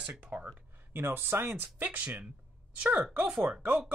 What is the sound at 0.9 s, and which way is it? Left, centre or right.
Speech, right.